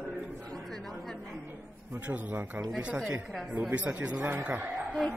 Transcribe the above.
To je nádherné. No čo, Zuzanka, ľúbi sa ti? Ľúbi sa ti, Zuzanka? Hej.